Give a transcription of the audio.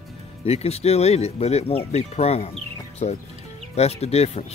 You can still eat it, but it won't be prime. So that's the difference.